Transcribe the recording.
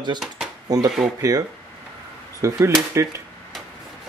Just on the top here. So if you lift it,